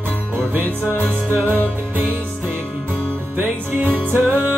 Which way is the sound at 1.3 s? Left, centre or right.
Right.